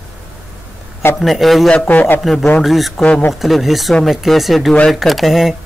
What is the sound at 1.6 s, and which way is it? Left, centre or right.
Speech, left.